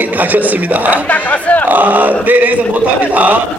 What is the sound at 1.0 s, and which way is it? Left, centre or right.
Speech, left.